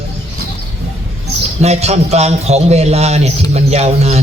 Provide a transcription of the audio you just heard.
ในท่ามกลางของเวลาเนี่ยที่มันยาวนาน